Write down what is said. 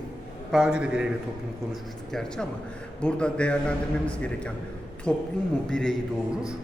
Daha önce de birey ve toplum konuşmuştuk gerçi ama burada değerlendirmemiz gereken toplum mu bireyi doğurur?